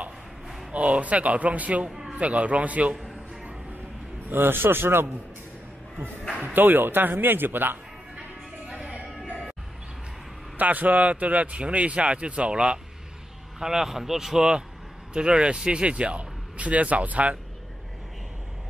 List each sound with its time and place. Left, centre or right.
0.7 s speech: right
1.9 s a sound: centre
2.1 s speech: right
4.3 s a man's voice: right
6.3 s speech: right
8.6 s music: right
10.6 s speech: right
13.6 s speech: centre; by 17.4 s right